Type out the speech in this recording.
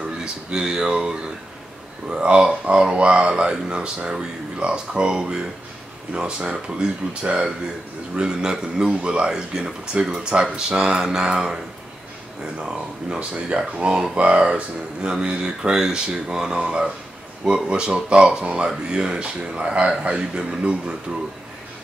Releasing videos and all the while, like, you know what I'm saying, we lost Kobe, you know what I'm saying, the police brutality is really nothing new, but like it's getting a particular type of shine now, and you know what I'm saying, you got coronavirus and you know what I mean, just crazy shit going on. Like, what's your thoughts on like the year and shit, and like how you been maneuvering through it?